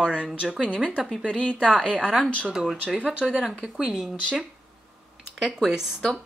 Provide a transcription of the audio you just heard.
Orange, quindi menta piperita e arancio dolce. Vi faccio vedere anche qui l'inci, che è questo.